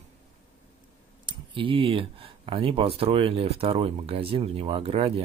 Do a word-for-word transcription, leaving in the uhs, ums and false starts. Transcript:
И они построили второй магазин в Невограде.